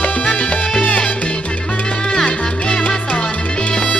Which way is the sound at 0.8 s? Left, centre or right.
Left.